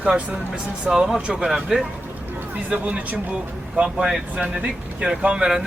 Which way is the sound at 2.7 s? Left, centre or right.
Right.